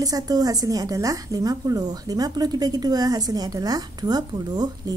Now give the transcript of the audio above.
1 hasilnya adalah 50. 50 dibagi 2 hasilnya adalah 25.